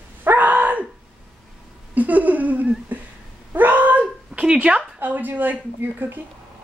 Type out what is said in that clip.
Run! Run! Can you jump? Oh, would you like your cookie?